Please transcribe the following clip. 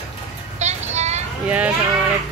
Ya, assalamualaikum.